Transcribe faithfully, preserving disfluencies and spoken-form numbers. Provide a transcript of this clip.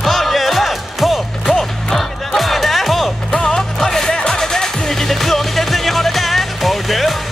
あげるほうほう上げて上げてほうほう上げて上げて、次て図を見て図に惚れて。オーケー。